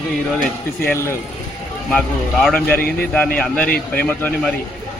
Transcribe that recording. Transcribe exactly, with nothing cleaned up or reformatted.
ఈరోజు హెచ్పిసిఎల్ మాకు రావడం జరిగింది. దాన్ని అందరి ప్రేమతోని మరి.